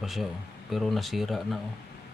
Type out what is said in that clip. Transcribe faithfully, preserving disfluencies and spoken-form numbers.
Pa siya oh. Pero nasira na oh.